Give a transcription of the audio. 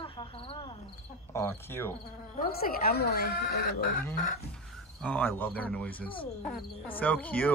Oh, cute. It looks like Emily. Oh, I love their noises. So cute.